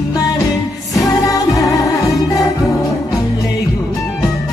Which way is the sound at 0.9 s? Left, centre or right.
Left.